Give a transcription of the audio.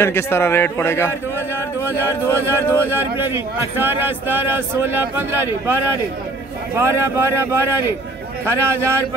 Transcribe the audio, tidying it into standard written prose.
किस तरह रेट पड़ेगा? 2000 2000 2000 2000 रुपया जी। 18 17 16 15 जी 12 जी 12 12 12 जी 18,000।